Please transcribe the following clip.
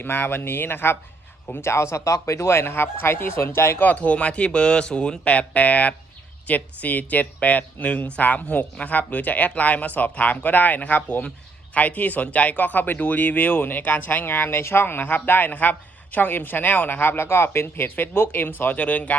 มาวันนี้นะครับ ผมจะเอาสต็อกไปด้วยนะครับ ใครที่สนใจก็โทรมาที่เบอร์ 088 747 8136 นะครับ หรือจะ add ไลน์มาสอบถามก็ได้นะครับผม ใครที่สนใจก็เข้าไปดูรีวิวในการใช้งานในช่องนะครับได้นะครับ ช่อง M Channel นะครับ แล้วก็เป็นเพจ Facebook M สเจริญการ